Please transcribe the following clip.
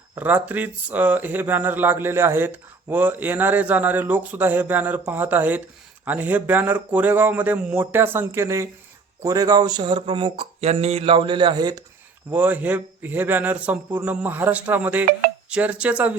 रात्रीच हे बॅनर लागलेले आहेत व येणारे जाणारे लोकसुद्धा हे बॅनर पाहत आहेत आणि हे बॅनर कोरेगावमध्ये मोठ्या संख्येने कोरेगाव शहर प्रमुख यांनी लावलेले आहेत व हे बॅनर संपूर्ण महाराष्ट्रामध्ये चर्चेचा.